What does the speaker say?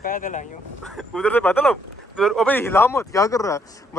पैदल आई हूँ। उधर से पैदल आओ। अबे हिला मत, क्या कर रहा है?